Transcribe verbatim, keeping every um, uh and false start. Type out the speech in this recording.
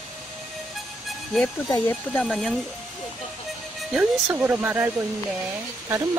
예쁘다 예쁘다만 영, 여기 속으로 말하고 있네. 다른